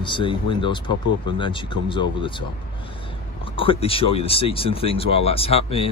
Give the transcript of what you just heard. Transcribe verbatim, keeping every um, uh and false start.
See windows pop up and then she comes over the top. I'll quickly show you the seats and things while that's happening.